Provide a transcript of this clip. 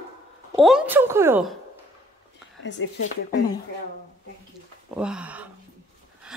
엄청 커요. It's effective very well. Thank you. 와.